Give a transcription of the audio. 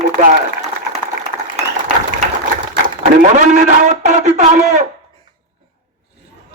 मुद्दा आहे. आणि म्हणून मी धावत परत इथं आलो.